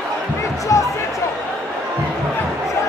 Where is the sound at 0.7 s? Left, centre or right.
Left.